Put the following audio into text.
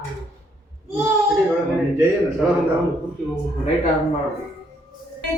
Light on ಮಾಡು.